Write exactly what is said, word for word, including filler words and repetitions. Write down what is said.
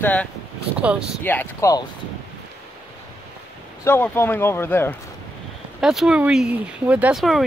Uh, It's close. Yeah, it's closed. So we're filming over there. That's where we. That's where we.